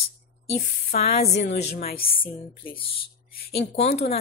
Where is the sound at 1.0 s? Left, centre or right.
Left.